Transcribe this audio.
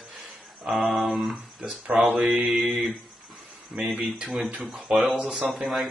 There's probably maybe 2 and 2 coils or something like